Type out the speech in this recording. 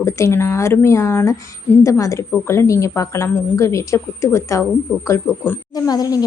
கொடுத்தீங்கன்னா அருமையான இந்த மாதிரி பூக்களை நீங்கள் பார்க்கலாம். உங்கள் வீட்டில் கொத்து கொத்தாகவும் பூக்கள் பூக்கும். இந்த மாதிரி நீங்கள்.